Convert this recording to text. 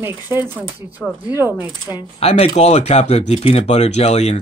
Make sense when she talks. You don't make sense. I make all the crap, the peanut butter jelly and